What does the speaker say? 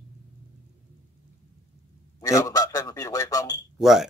You know, I was about 7 feet away from him. Right.